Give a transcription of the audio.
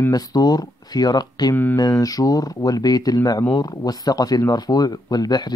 مستور في رق منشور والبيت المعمور والسقف المرفوع والبحر.